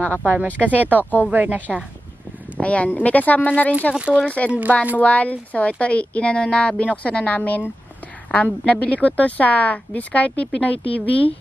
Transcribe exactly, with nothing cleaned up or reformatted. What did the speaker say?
Mga ka-farmers. Kasi ito, cover na siya. Ayan. May kasama na rin siyang tools and manual. So, ito, inano na, binuksan na namin. Um, nabili ko to sa Diskarte Pinoy T V.